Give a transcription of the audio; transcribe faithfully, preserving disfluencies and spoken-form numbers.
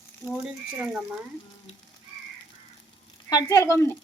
Noodles Rangamma. Cut చేయాలి గమ్ముని.